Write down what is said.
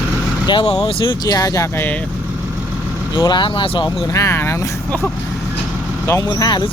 แกบอกว่าไปซื้อเกียร์จากไอ อยู่ร้านมา25,000นะ25,000หรือ